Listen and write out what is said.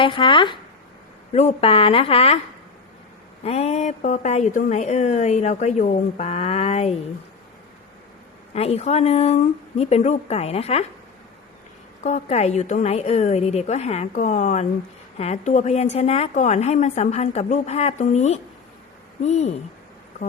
คะ รูปปลานะคะ เอ๊ะปอปลาอยู่ตรงไหนเอ่ย เราก็โยงไป อ่ะอีกข้อหนึ่งนี่เป็นรูปไก่นะคะ ก็ไก่อยู่ตรงไหนเอ่ย เด็กๆก็หาก่อน หาตัวพยัญชนะก่อนให้มันสัมพันธ์กับรูปภาพตรงนี้ นี่